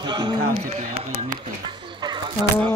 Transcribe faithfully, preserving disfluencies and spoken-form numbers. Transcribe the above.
กินข้าวเสร็จแล้วก็ยังไม่เปิด โอ้